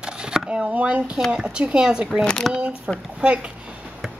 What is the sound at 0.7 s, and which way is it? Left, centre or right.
A woman's voice, right.